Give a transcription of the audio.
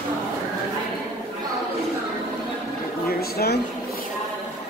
Yours done?